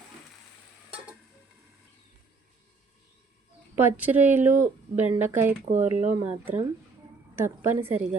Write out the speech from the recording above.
పచ్చిరొయ్యలు బెండకాయ కూరలో మాత్రం తప్పనిసరిగా.